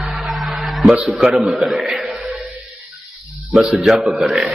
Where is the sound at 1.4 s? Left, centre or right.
Centre.